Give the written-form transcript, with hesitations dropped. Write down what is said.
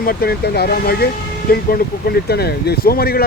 ಮಾಡ್ತಾನೆ ಅಂತಂದ್ರೆ ಆರಾಮಾಗಿ ತಿನ್ಕೊಂಡು ಕುತ್ಕೊಂಡಿರ್ತಾನೆ. ಈ ಸೋಮಾರಿಗಳ.